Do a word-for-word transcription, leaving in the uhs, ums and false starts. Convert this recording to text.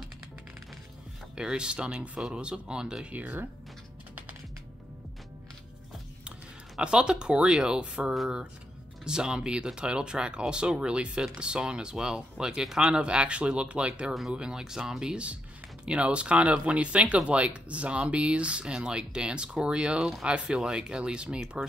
Very stunning photos of Onda here. I thought the choreo for Zombie, the title track, also really fit the song as well. Like, it kind of actually looked like they were moving like zombies. You know, it was kind of, when you think of like zombies and like dance choreo, I feel like, at least me personally,